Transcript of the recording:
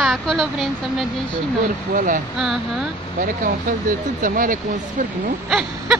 Acolo vrem să mergem și noi. Vârful ăla. Aha. Pare ca un fel de țâță mare cu un sfârc, nu?